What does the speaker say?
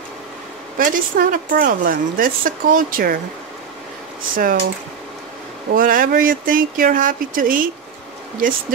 But it's not a problem. That's the culture. So whatever you think you're happy to eat, just do.